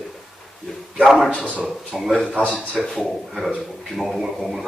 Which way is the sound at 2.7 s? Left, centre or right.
Left.